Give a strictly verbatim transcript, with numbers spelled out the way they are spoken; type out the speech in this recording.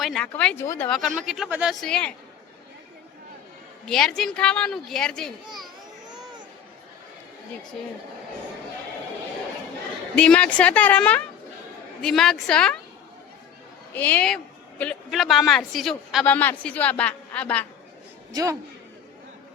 નાખવાય. જો, દવાખાનામાં કેટલો બધો છે. ઘેર જઈને ખાવાનું, ઘેર જઈને. દિમાગ છે તારામાં? દિમાગ છે? એ પેલો પેલો બા મારસી, જો આ બા મારસી, જો આ બા, આ બા જો.